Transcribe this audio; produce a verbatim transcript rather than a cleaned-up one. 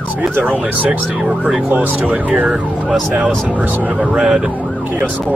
Speeds are only sixty. We're pretty close to it here. West Dallas in pursuit of a red Kia Sportage.